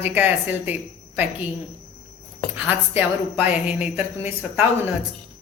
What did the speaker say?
जे काय असेल ते पॅकिंग, हाच त्यावर उपाय आहे. नाहीतर तुम्ही स्वतःहूनच.